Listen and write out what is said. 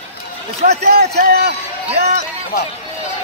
It's right there, Taya. Yeah. Come on.